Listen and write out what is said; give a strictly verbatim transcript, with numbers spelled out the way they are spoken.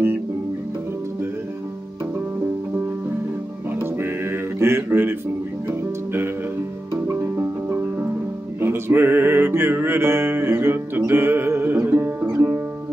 People, you got to die. Might as well get ready for you got to die. Might as well get ready, you got to die.